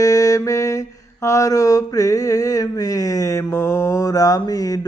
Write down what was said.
প্রেমে আরো প্রেমে মোর আমি।